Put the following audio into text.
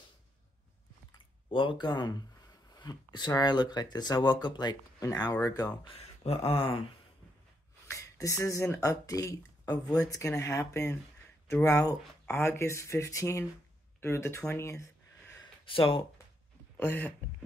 Welcome. Sorry I look like this. I woke up like an hour ago. But this is an update of what's gonna happen throughout August 15th through the 20th. So,